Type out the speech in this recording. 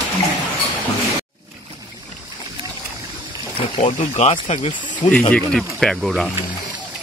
পদ্ম গাছ থাকবে, ফুল। এই যে একটি প্যাগোডা।